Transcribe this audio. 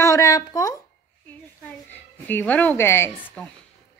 हो रहा है आपको? फीवर हो गया है इसको।